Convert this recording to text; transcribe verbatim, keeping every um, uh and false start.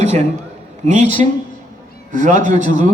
Niçin radyoculuğu?